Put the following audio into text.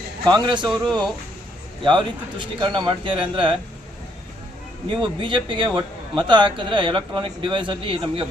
ಕಾಂಗ್ರೆಸ್ ಅವರು ಯಾವ ರೀತಿ ತುಷ್ಟೀಕರಣ ಮಾಡ್ತಾರೆ ಅಂದರೆ, ನೀವು ಬಿಜೆಪಿಗೆ ಮತ ಹಾಕಿದ್ರೆ ಎಲೆಕ್ಟ್ರಾನಿಕ್ ಡಿವೈಸಲ್ಲಿ ನಮಗೆ.